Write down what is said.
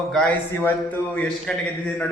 Guys, ಇವತ್ತು ಎಷ್ಟು ಗಂಟೆಗೆ ಎದ್ದಿದ್ದೀನಿ ನೋಡಿ.